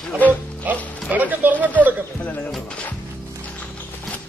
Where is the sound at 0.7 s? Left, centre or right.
Right.